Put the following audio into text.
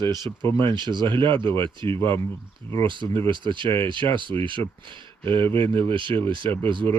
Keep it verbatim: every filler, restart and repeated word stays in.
Щоб поменше заглядувати, і вам просто не вистачає часу, і щоб е, ви не лишилися без урожаю.